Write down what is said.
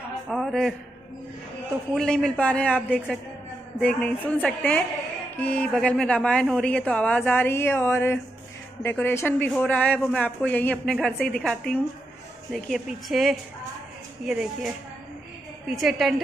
और तो फूल नहीं मिल पा रहे हैं, आप देख नहीं सुन सकते हैं कि बगल में रामायण हो रही है तो आवाज़ आ रही है और डेकोरेशन भी हो रहा है, वो मैं आपको यहीं अपने घर से ही दिखाती हूँ। देखिए पीछे, ये देखिए पीछे टेंट।